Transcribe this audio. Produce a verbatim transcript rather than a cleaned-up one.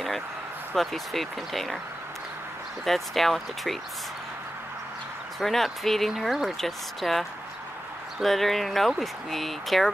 Fluffy's food container. So that's down with the treats. So we're not feeding her, we're just uh, letting her know we, we care.